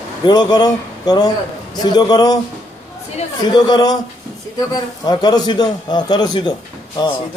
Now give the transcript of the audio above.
भेळो करो, करो, सीधो करो, सीधो करो। सीधो करो। हाँ, करो सीधो, हाँ, करो सीधो, हाँ।